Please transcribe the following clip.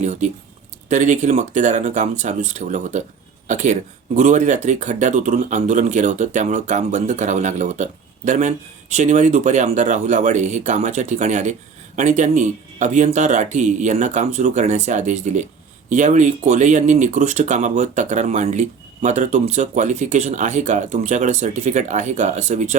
होती. तरी देखील मक्तेदारानं काम चालूच ठेवलं होतं. अखेर गुरुवारी रात्री खड्ड्यात उतरून आंदोलन केलं होतं, त्यामुळं काम बंद करावं लागलं होतं. दरम्यान शनिवारी दुपारी आमदार राहुल आवाडे हे कामाच्या ठिकाणी आले आणि त्यांनी अभियंता राठी यांना काम सुरू करण्याचे आदेश दिले. यावेळी कोले यांनी निकृष्ट कामाबाबत तक्रार मांडली, मात्र तुमचं क्वालिफिकेशन आहे का, तुमच्याकडे सर्टिफिकेट आहे का असं विचार.